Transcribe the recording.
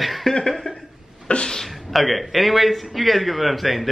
Okay, anyways, you guys get what I'm saying.